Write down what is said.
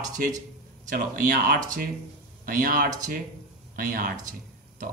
છે જ. ચલો, અહીંયા 8 છે, અહીંયા 8 છે, અહીંયા 8 છે. તો